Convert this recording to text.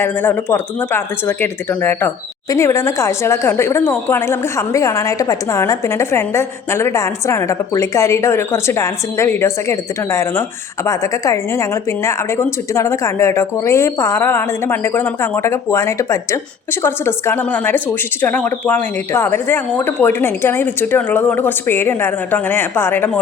ഉണ്ടായിരുന്നില്ല, അതുകൊണ്ട് പുറത്തുനിന്ന് പ്രാർത്ഥിച്ചതൊക്കെ എടുത്തിട്ടുണ്ട് കേട്ടോ. പിന്നെ ഇവിടെ നിന്ന് കാഴ്ചകളൊക്കെ ഉണ്ട്. ഇവിടെ നോക്കുവാണെങ്കിൽ നമുക്ക് ഹമ്പി കാണാനായിട്ട് പറ്റുന്നതാണ്. പിന്നെ എന്റെ ഫ്രണ്ട് നല്ലൊരു ഡാൻസറാണ് കേട്ടോ. അപ്പോൾ പുള്ളിക്കാരിയുടെ ഒരു കുറച്ച് ഡാൻസിന്റെ വീഡിയോസൊക്കെ എടുത്തിട്ടുണ്ടായിരുന്നു. അപ്പോൾ അതൊക്കെ കഴിഞ്ഞ് ഞങ്ങൾ പിന്നെ അവിടേക്കൊന്ന് ചുറ്റി നടന്ന് കണ്ടു കേട്ടോ. കുറേ പാറകളാണ്. ഇതിന്റെ മണ്ടേ കൂടെ നമുക്ക് അങ്ങോട്ടൊക്കെ പോകാനായിട്ട് പറ്റും. പക്ഷേ കുറച്ച് റിസ്ക്കാണ്, നമ്മൾ നന്നായിട്ട് സൂക്ഷിച്ചിട്ട് വേണം അങ്ങോട്ട് പോകാൻ വേണ്ടിയിട്ട്. അപ്പോൾ അവരിതേ അങ്ങോട്ട് പോയിട്ടുണ്ട്. എനിക്കാണെങ്കിൽ വിച്ചുട്ടി ഉള്ളത് കൊണ്ട് കുറച്ച് പേടിയുണ്ടായിരുന്നു കേട്ടോ അങ്ങനെ പാറയുടെ.